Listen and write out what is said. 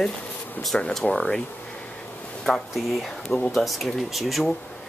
I'm starting the tour already. Got the little desk area as usual.